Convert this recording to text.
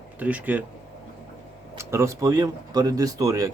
Трішки розповім передісторія.